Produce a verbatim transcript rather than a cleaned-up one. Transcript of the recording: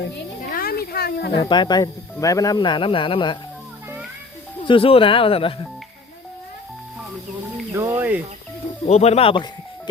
นะมีทางอยู่ เออไปไปไปไปน้ำหนาน้ำหนาน้ำหนา สู้ๆนะว่าซั่นนะ โดย โอ้เพิ่นมาเอาบัก